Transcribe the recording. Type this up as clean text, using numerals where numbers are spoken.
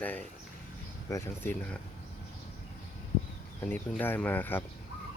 ได้ อะไรทั้งสิ้นนะฮะ อันนี้เพิ่งได้มาครับ